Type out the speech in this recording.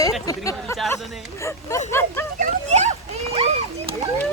छत्रीमध्ये चार जण आहे.